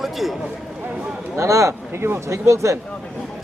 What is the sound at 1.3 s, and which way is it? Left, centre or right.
Speech, right.